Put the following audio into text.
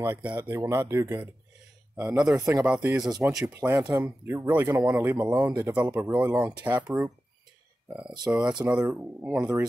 Like that. They will not do good. Another thing about these is once you plant them, you're really going to want to leave them alone. They develop a really long taproot. So that's another one of the reasons.